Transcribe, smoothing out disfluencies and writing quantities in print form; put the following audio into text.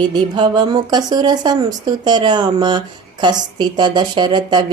విధి భవముఖ సుర సంస్తుత రామ ఖస్థిత దశరథ.